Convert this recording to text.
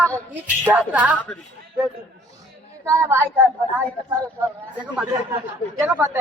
நீதானே வாய் திறப்ப, நான் எப்ப சொல்றேன். எங்க பார்த்த? எங்க பார்த்த?